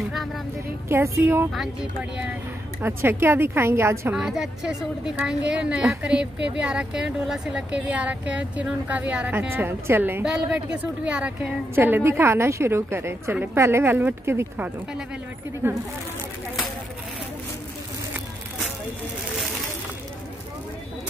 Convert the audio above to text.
राम राम दीदी, कैसी हो? हाँ जी बढ़िया है। अच्छा, क्या दिखाएंगे आज हमें? आज अच्छे सूट दिखाएंगे, नया करेब के भी आ रखे हैं, डोला सिलक के भी आ रखे हैं, चिनून का भी आ रखे हैं। अच्छा चले, वेलवेट के सूट भी आ रखे हैं। चले दिखाना शुरू करें। चले पहले वेलवेट के दिखा दो। पहले वेलवेट के दिखा दो।